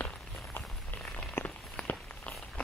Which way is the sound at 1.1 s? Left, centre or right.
Left.